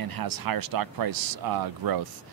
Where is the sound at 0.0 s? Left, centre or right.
Right.